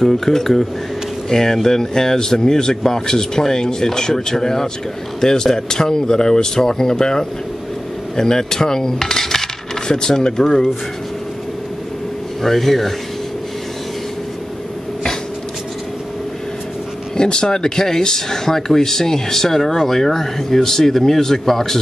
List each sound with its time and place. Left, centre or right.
0.0 s speech: centre
8.2 s cutlery: centre
9.8 s speech: left
12.4 s speech: centre
17.2 s speech: left